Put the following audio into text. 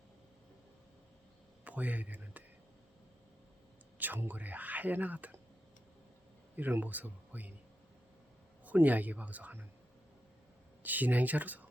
보여야 되는데 정글의 하이에나 같은 이런 모습을 보이니 혼이야기 방송하는 진행자로서.